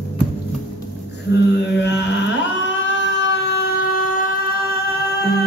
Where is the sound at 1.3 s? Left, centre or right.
Left.